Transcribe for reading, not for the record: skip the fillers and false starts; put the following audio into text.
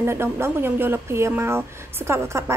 នៅដុំដុំក៏ខ្ញុំយកលព្រាមកសកត់សកត់។